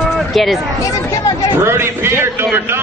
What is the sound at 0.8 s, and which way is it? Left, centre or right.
Speech, left.